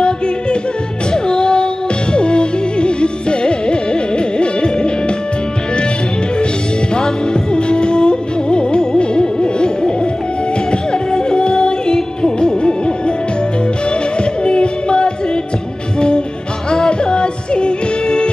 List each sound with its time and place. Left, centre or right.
1.1 s music: left
7.0 s music: left
14.4 s music: left
16.7 s music: left